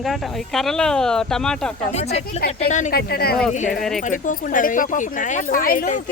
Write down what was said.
ఈ కర్రలో టమాటా కోసం. చెట్లు కట్టడానికి. Okay, very good. పడిపోకుండా కాయలు.